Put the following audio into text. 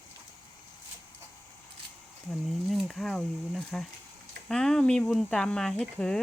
ตอนนี้นึ่งข้าวอยู่นะคะ อ้าว มีบุญตามมาเฮ็ดเผอ